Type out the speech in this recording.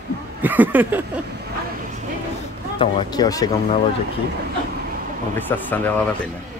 Então, aqui ó, chegamos na loja aqui. Vamos ver se a Sandra ela vai ver, né?